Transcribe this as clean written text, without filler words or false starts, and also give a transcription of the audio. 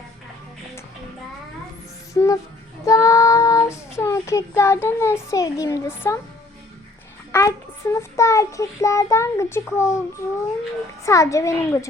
Sınıfta erkeklerden en sevdiğim desem. Sınıfta erkeklerden gıcık olduğum sadece benim gıcık.